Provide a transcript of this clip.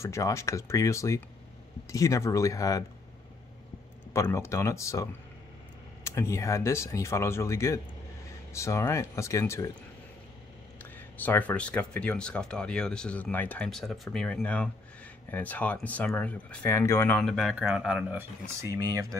For Josh, because previously he never really had buttermilk donuts, so, and he had this and he thought it was really good. So all right, let's get into it. Sorry for the scuffed video and scuffed audio. This is a nighttime setup for me right now, and it's hot in summer. We've got a fan going on in the background. I don't know if you can see me, if the